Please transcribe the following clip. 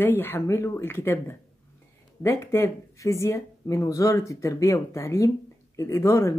إزاي يحملوا الكتاب ده. ده كتاب فيزياء من وزارة التربية والتعليم، الإدارة.